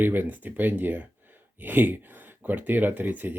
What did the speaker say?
Гривень стипендія і квартира 30.